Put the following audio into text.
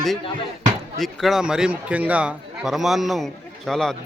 ఇక్కడ మరీ ముఖ్యంగా పరమాన్నం చాలా.